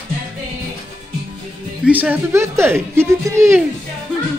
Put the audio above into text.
Did he say happy birthday? He did, didn't he?